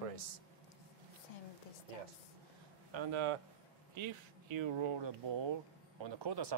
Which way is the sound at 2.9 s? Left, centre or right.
Right.